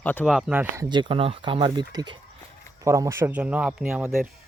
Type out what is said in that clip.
অথবা আপনার যে কোনো খামার ভিত্তিক পরামর্শের জন্য আপনি আমাদের।